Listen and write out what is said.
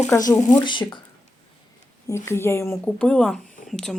Покажу горщик, який я йому купила. Цьому.